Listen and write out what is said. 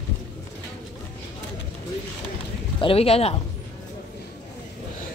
Where do we go now?